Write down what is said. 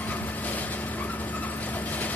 (no speech)